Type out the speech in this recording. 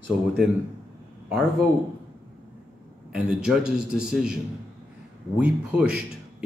So within our vote and the judge's decision, we pushed.